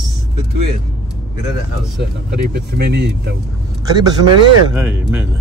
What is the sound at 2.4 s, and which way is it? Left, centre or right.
Speech, right.